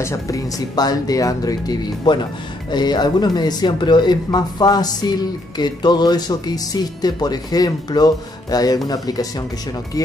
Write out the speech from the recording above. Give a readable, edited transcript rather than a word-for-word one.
Principal de Android TV. Bueno, algunos me decían, pero es más fácil que todo eso que hiciste, por ejemplo, hay alguna aplicación que yo no quiero.